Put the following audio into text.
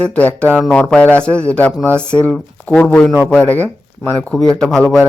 তো একটা নর পায়রা আছে যেটা আপনার সেল করবো এই নর পায়রাটাকে, মানে খুবই একটা ভালো পায়রা।